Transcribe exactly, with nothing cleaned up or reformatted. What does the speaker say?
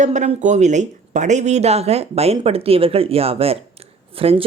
சிதம்பரம் கோவிலை படைவீடாக பயன்படுத்தியவர்கள் யாவர்? பிரெஞ்சு.